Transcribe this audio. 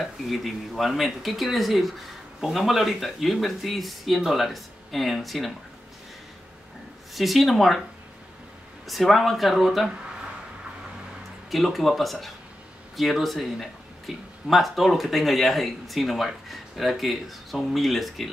Individualmente. ¿Qué quiere decir? Pongámosle ahorita, yo invertí $100 en Cinemark. Si Cinemark se va a bancarrota, ¿qué es lo que va a pasar? Pierdo ese dinero, ¿okay? Más todo lo que tenga ya en Cinemark, ¿verdad? Que son miles que